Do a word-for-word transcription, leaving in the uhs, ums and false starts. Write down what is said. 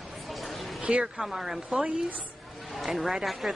Here come our employees, and right after